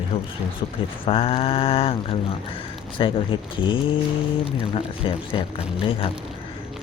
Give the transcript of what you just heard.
ซุปเห็ดฟางครับพี่น้อง ใส่กับเห็ดเข็มพี่น้องครับ แซ่บๆ กันเลยครับ